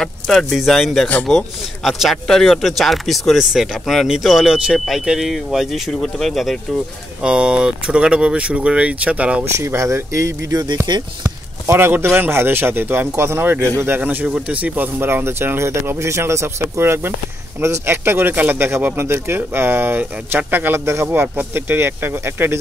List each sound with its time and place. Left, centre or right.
0.0 s speech: centre
7.2 s speech: centre
9.4 s speech: right
11.2 s a sound: right
12.2 s speech: right
13.9 s speech: right
15.0 s speech: right
20.8 s speech: right
21.1 s speech: right